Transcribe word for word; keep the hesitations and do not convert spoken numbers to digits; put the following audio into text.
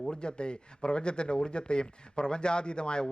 ഊർജത്തെ, പ്രപഞ്ചത്തിന്റെ ഊർജത്തെയും പ്രപഞ്ചാതീതമായ.